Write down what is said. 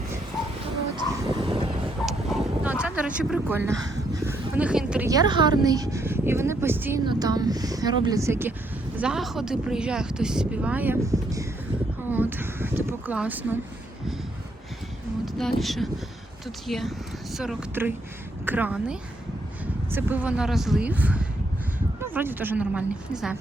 От. Ну, а це, до речі, прикольно. У них інтер'єр гарний, і вони постійно там роблять всякі заходи, приїжджає хтось, співає. От, типу, класно. От, далі тут є 43 крани. Це пиво на розлив. Ну, вроді теж нормальний, не знаю.